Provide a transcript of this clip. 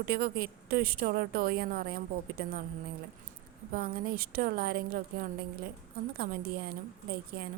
കുട്ടികൾക്കൊക്കെ ഏറ്റവും ഇഷ്ടമുള്ള ടോയ് എന്ന് പറയാം പോപ്പിറ്റ് എന്ന് പറഞ്ഞിട്ടുണ്ടെങ്കിൽ. അപ്പോൾ അങ്ങനെ ഇഷ്ടമുള്ള ആരെങ്കിലുമൊക്കെ ഉണ്ടെങ്കിൽ ഒന്ന് കമൻറ്റ് ചെയ്യാനും ലൈക്ക് ചെയ്യാനും.